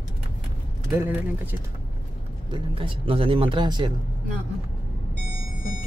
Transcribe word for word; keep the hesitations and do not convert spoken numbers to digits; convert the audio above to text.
Dele, dele un cachito. Dele un cachito. No se anima a entrar, cielo. No.